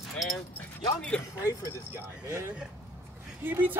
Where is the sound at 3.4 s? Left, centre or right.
Right.